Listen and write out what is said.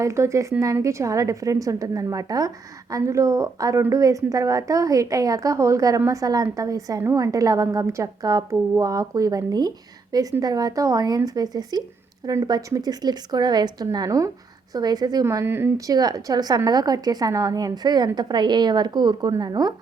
ఆయిల్తో చేసిన దానికి చాలా డిఫరెన్స్ ఉంటుందన్నమాట. అందులో ఆ రెండు వేసిన తర్వాత హీట్ అయ్యాక హోల్ గరం మసాలా అంతా వేసాను. అంటే లవంగం, చెక్క, పువ్వు, ఆకు ఇవన్నీ వేసిన తర్వాత ఆనియన్స్ వేసేసి 2 పచ్చిమిర్చి స్లిట్స్ కూడా వేస్తున్నాను. సో వేసేసి మంచిగా చాలా సన్నగా కట్ చేశాను ఆనియన్స్. ఇదంతా ఫ్రై అయ్యే వరకు ఊరుకున్నాను.